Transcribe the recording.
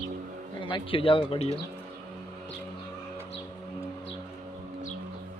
માખીઓ જ આવે પડી.